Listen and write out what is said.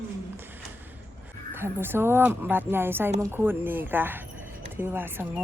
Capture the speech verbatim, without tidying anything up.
ท่านผู้ชมวัดใหญ่ไซมงคลนี่ก็ ถือว่าสง